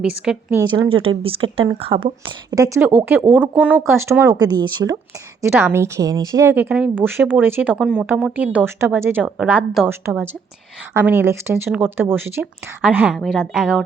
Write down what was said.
Biscuit নিয়েছিলাম, যেটা বিস্কিটটা আমি খাবো। এটা অ্যাকচুয়ালি ওকে ওর কোনো কাস্টমার ওকে দিয়েছিল, যেটা আমিই খেয়ে নিয়েছি। যাই হোক, এখানে আমি বসে পড়েছি, তখন মোটামুটি 10টা বাজে, রাত 10টা বাজে। আমি নেল এক্সটেনশন করতে বসেছি। আর হ্যাঁ, আমি রাত 11।